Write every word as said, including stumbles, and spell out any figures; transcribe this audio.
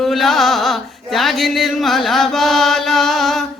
Tyagi Nirmala Bala.